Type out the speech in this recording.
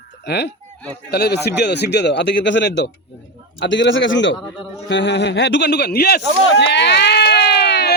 হ্যাঁ, তাহলে সিপ দিয়ে দাও, সিপ দিয়ে দাও, আতিকের কাছে নেট দাও, আতিকের কাছে ক্যাচিং দাও। হ্যাঁ হ্যাঁ হ্যাঁ হ্যাঁ, ঢুকান ঢুকান, ইয়েস।